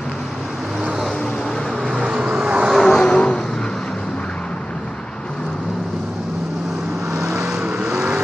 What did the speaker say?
(no speech)